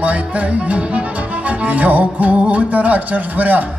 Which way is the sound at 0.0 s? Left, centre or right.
Right.